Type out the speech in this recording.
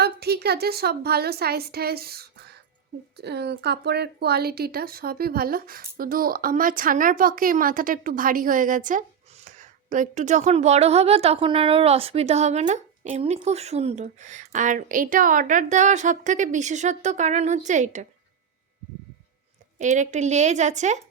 সব ঠিক আছে, সব ভালো, সাইজ টাইজ, কাপড়ের কোয়ালিটিটা সবই ভালো। শুধু আমার ছানার পক্ষে এই মাথাটা একটু ভারী হয়ে গেছে। তো একটু যখন বড় হবে তখন আর ওর অসুবিধা হবে না। এমনি খুব সুন্দর। আর এটা অর্ডার দেওয়ার সবথেকে বিশেষত্ব কারণ হচ্ছে এইটা, এর একটা লেজ আছে।